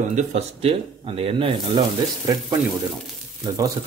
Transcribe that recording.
வந்து ஃபஸ்ட்டு அந்த எண்ணெயை நல்லா வந்து ஸ்ப்ரெட் பண்ணி விடணும். இந்த தோசை.